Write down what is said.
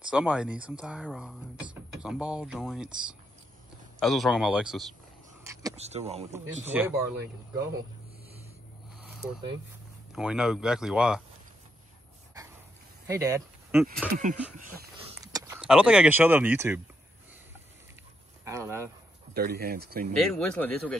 Somebody needs some tie rods, some ball joints. That's what's wrong with my Lexus. Still wrong with it. His sway bar link is gone. Poor thing. And we know exactly why. Hey, Dad. I don't think I can show that on YouTube. I don't know. Dirty hands, clean money. Didn't Whistling Diesel get